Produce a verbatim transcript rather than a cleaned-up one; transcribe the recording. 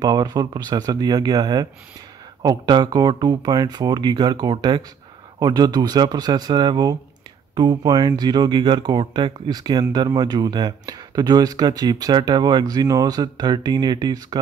Powerful processor दिया गया है, octa core two point four giga cortex, और जो दूसरा प्रोसेसर है वो two point zero giga cortex इसके अंदर मौजूद है। तो जो इसका चिपसेट है वो Exynos thirteen eighty इसका।